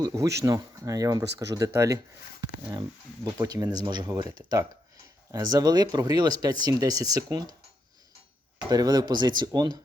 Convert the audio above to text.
Гучно, я вам розкажу деталі, бо потім я не зможу говорити. Так, завели, прогрілось 5, 7, 10 секунд. Перевели в позицію ON.